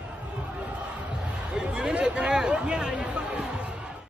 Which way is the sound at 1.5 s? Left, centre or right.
Centre.